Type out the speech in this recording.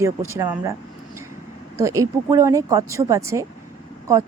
করছিলাম আমরা। তো এই পুকুরে অনেক কচ্ছপ আছে।